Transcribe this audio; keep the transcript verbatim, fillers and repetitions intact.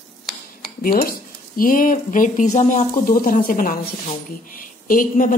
Viewers, ये bread pizza मैं आपको दो तरह से बनाना सिखाऊंगी। एक मैं।